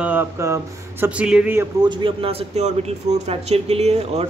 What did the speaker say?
आपका सबसिलियरी अप्रोच भी अपना सकते हैं orbital floor fracture के लिए, और।